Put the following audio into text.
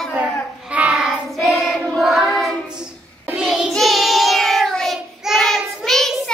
Has been once. Me dearly, grants me.